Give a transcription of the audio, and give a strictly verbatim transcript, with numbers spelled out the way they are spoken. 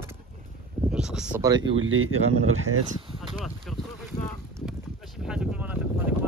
رزق الصبر يولي يغامن غير الحياة. ماشي بحال دوك المناطق.